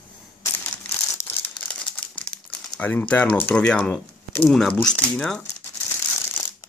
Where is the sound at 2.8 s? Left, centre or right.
Left.